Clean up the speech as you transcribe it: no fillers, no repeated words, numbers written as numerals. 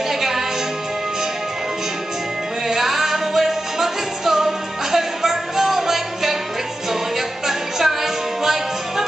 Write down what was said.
Again. When I'm with my pistol, I sparkle like a crystal. Yes, I shine like the